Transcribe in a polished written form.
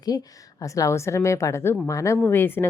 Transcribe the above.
అసలు అవసరమే పడదు. మనము వేసిన.